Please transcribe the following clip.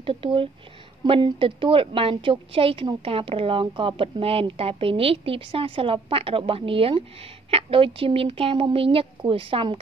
មិនទទួលបានជោគជ័យក្នុងការប្រឡងក៏ពិតមែន តែពេលនេះទីផ្សារសិល្បៈរបស់នាងហាក់ដូចជាមានការមមាញឹកគួរសម។